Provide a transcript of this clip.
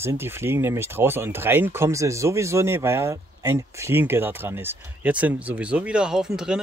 Sind die Fliegen nämlich draußen und rein kommen sie sowieso nicht, weil ja ein Fliegengitter dran ist. Jetzt sind sowieso wieder Haufen drin.